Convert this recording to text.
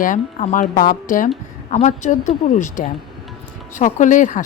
Dam, আমার বাপ dam, আমার 14 পুরুষ ড্যাম, সকলের।